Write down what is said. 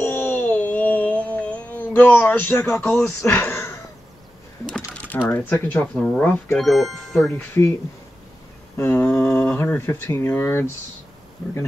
Oh gosh, that got close. All right, second shot from the rough. Gotta go up 30 feet, 115 yards. We're gonna